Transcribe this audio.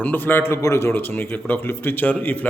రెండు ఫ్లాట్లు కూడా చూడొచ్చు. మీకు ఇక్కడ ఒక లిఫ్ట్ ఇచ్చారు. ఈ ఫ్లాట్.